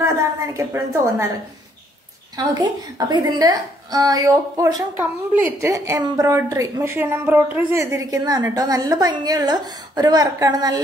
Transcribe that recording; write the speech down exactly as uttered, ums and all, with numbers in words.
അതാണെന്ന് എനിക്ക് എപ്പോഴും തോന്നാറ്. ഓക്കെ, അപ്പൊ ഇതിന്റെ yoke portion complete embroidery, machine embroidery ചെയ്തിരിക്കുന്നതാണ് കേട്ടോ. നല്ല ഭംഗിയുള്ള ഒരു വർക്കാണ്. നല്ല.